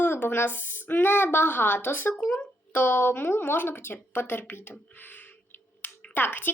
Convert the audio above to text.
Бо в нас небагато секунд, тому можна потерпіти. Так, ті.